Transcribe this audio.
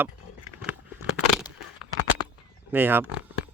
นี่ครับ